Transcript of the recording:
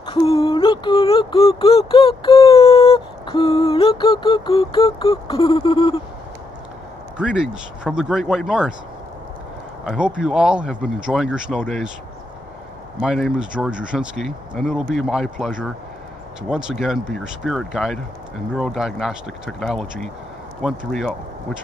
Greetings from the Great White North. I hope you all have been enjoying your snow days. My name is George Uscinski, and it'll be my pleasure to once again be your spirit guide in Neurodiagnostic Technology 130, which